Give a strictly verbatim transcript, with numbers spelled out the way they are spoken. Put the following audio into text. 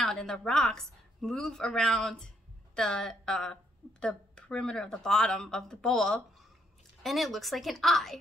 And the rocks move around the, uh, the perimeter of the bottom of the bowl, and it looks like an eye.